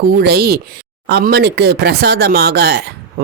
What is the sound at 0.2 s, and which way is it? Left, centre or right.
A woman's voice, right.